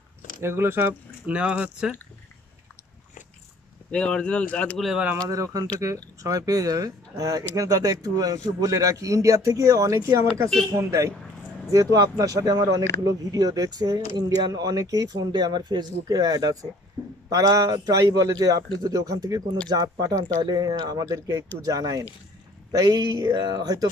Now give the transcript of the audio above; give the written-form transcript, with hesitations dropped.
এগুলো সব নেওয়া হচ্ছে। এই অরিজিনাল জাতগুলো এবার আমাদের ওখান থেকে সবাই পেয়ে যাবে। এখানে দাদা একটু একটু বলে রাখি, ইন্ডিয়া থেকে অনেকে আমার কাছে ফোন দেয়, যেহেতু আপনার সাথে আমার অনেকগুলো ভিডিও দেখছে, ইন্ডিয়ান অনেকেই ফোন দেয়, আমার ফেসবুকে অ্যাড আছে, তারা প্রায় বলে যে আপনি যদি ওখান থেকে কোনো জাত পাঠান তাহলে আমাদেরকে একটু জানায়েন। তাই হয়তো।